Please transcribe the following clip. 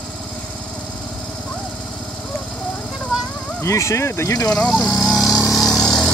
You should. You're doing awesome.